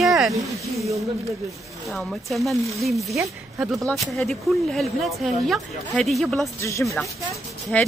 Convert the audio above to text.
ها هما الثمن اللي مزيان. هاد البلاصة هذه كلها البنات، ها هي هذه هي بلاصة الجملة. هذه.